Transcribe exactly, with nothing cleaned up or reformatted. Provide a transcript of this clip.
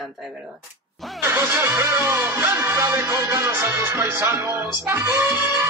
Encanta, de verdad. José Alfredo, cántale con ganas a tus paisanos.